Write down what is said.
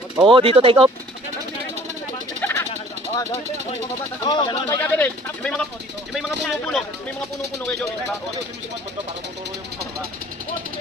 Oo, dito take off. Oo, oh, kay Gabriel. Yung may mga puno-puno. May mga puno-puno kay Joey. Diba? O, yun, para tuturo yung pababa.